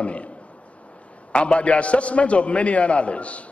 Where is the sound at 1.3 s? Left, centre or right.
Left.